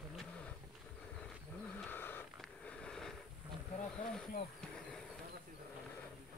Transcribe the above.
Karakoram Club.